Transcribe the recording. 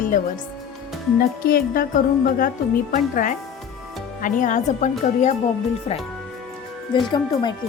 Lovers, नक्की एकदा करून बघा तुम्ही पण ट्राय. आणि आज आपण करूया बोंबील fry. Welcome to my kitchen.